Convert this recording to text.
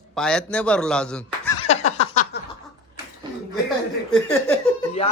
पायात नाही भरलो अजून.